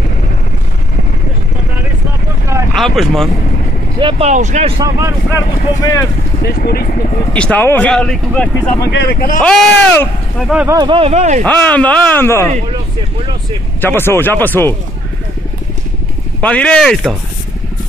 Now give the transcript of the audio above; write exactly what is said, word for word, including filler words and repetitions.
Deixa-me mandar isso lá para os gajos. Ah, pois mano. É pá, os gajos salvaram o carro do Palmeiras. Tens por isso depois. Isto está a ouvir. Olha ali que o gajo pisa a mangueira, caralho. Oh! Vai, vai, vai, vai, vai. Anda, anda. Olha o cepo, olha o cepo. Já passou, já passou. Para a direita.